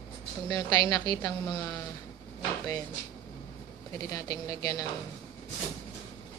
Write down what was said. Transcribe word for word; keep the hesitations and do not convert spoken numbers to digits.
Pag meron tayong nakitang mga open, pwede nating lagyan ng